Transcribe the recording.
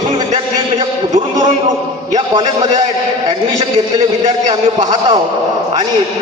विद्यार्थी म्हणजे दुरून दुरून या कॉलेजमध्ये ॲडमिशन घेतलेले विद्यार्थी आम्ही पाहत आहोत आणि.